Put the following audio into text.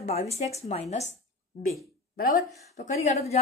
22 x minus 2, બરાબર? તો કરી કાઢો તો.